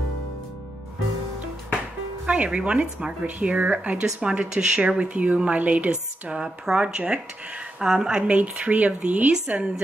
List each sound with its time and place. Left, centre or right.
2.2 s speech: right
8.4 s speech: right